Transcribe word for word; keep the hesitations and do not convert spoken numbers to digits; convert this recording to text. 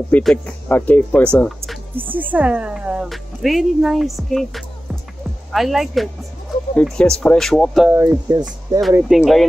Pitek, a cave person. This is a very nice cave. I like it. It has fresh water, it has everything very.